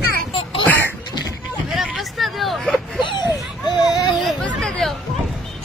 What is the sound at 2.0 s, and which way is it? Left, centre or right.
Hubbub, centre.